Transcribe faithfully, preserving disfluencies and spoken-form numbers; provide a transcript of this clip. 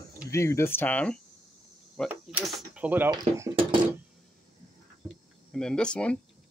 View this time, but you just pull it out. And then this one.